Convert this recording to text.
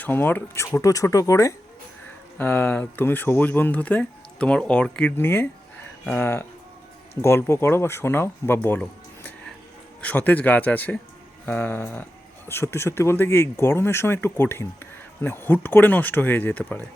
সমর, ছোট ছোট করে তুমি সবুজ বন্ধুতে তোমার অর্কিড নিয়ে গল্প করো বা শোনাও বা বলো। সতেজ গাছ আছে, সত্যি সত্যি বলতে কি এই গরমের সময় একটু কঠিন, মানে হুট করে নষ্ট হয়ে যেতে পারে।